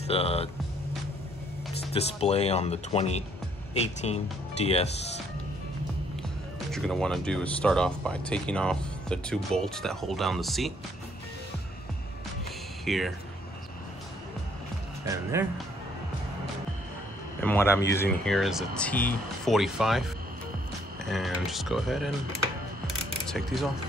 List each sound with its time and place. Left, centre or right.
0.0 s speech: centre
2.0 s speech: centre
6.7 s speech: centre
12.8 s speech: centre
15.0 s speech: centre
17.4 s a man's voice: centre
23.2 s speech: centre